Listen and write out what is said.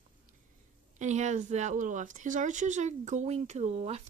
And he has that little left. His archers are going to the left.